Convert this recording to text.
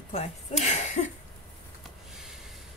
Place.